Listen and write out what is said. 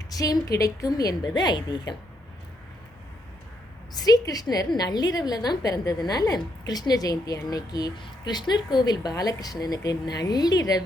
நிச்சயம் கிடைக்கும் என்பது ஐதீகம். ஸ்ரீகிருஷ்ணர் நள்ளிரவில் தான் பிறந்ததுனால கிருஷ்ண ஜெயந்தி அன்னைக்கு கிருஷ்ணர் கோவில் பாலகிருஷ்ணனுக்கு நள்ளிரவில்.